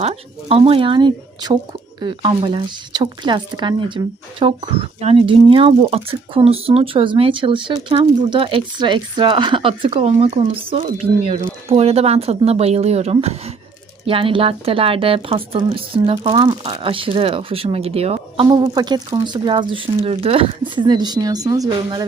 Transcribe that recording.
Ama yani çok ambalaj, çok plastik anneciğim. Çok yani dünya bu atık konusunu çözmeye çalışırken burada ekstra ekstra atık olma konusu bilmiyorum. Bu arada ben tadına bayılıyorum. Yani lattelerde, pastanın üstünde falan aşırı hoşuma gidiyor. Ama bu paket konusu biraz düşündürdü. Siz ne düşünüyorsunuz? Yorumlara.